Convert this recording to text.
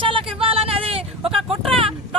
ఇవ్వాలనేది ఒక కుట్ర.